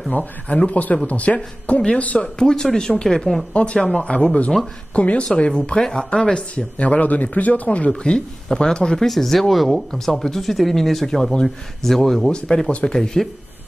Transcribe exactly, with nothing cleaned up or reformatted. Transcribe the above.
À nos prospects potentiels, combien, pour une solution qui répond entièrement à vos besoins, combien seriez-vous prêt à investir? Et on va leur donner plusieurs tranches de prix. La première tranche de prix, c'est zéro euro. Comme ça, on peut tout de suite éliminer ceux qui ont répondu zéro euro. C'est pas des prospects qualifiés.